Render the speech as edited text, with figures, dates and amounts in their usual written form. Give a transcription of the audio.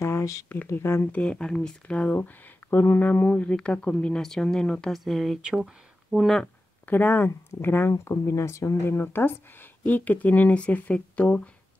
Elegante, almizclado, con una muy rica combinación de notas, de hecho una gran, gran combinación de notas y que tienen ese efecto.